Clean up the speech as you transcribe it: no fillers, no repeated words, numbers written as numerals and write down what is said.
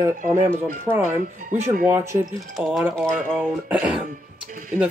On Amazon Prime. We should watch it on our own in the